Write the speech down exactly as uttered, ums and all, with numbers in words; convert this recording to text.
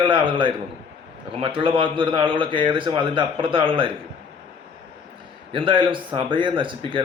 ആളുകളായിരുന്നു. അപ്പം മറ്റുള്ള ഭാഗത്ത് നിന്ന് വരുന്ന ആളുകളൊക്കെ ഏകദേശം അതിന്റെ അപ്പുറത്തെ ആളുകളായിരിക്കും. എന്തായാലും സഭയെ നശിപ്പിക്കാൻ.